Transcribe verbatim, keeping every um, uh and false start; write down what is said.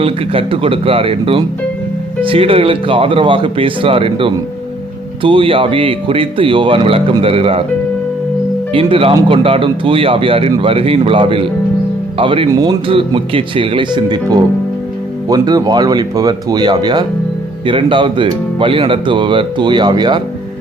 கற்றுக் கொடுக்கிறார் என்றும் சீடர்களுக்கு ஆதரவாக பேசுகிறார் என்றும் தூய ஆவியை குறித்து யோவான் விளக்கம் தருகிறார். இன்று நாம் கொண்டாடும் தூய ஆவியாரின் வருகையின் விழாவில் அவரின் மூன்று முக்கிய செயல்களை சிந்திப்போம். ஒன்று, வாழ்வளிப்பவர் தூய ஆவியார். இரண்டாவது, வழி நடத்துபவர் தூய ஆவியார்.